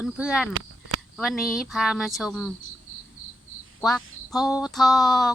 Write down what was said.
เพื่อนๆ วันนี้พามาชม กวักโพทอง